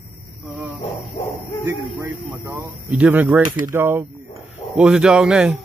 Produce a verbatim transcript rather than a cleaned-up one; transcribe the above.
Uh, digging a grave for my dog. You digging a grave for your dog? Yeah. What was the dog name?